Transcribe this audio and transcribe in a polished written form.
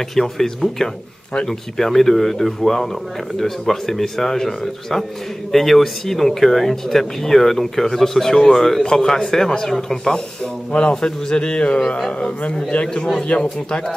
Un client Facebook, donc qui permet de voir ses messages, tout ça. Et il y a aussi donc une petite appli donc réseaux sociaux propre à Acer, si je ne me trompe pas. Voilà, en fait, vous allez même directement via vos contacts.